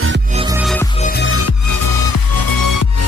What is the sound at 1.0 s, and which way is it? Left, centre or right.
Music, left.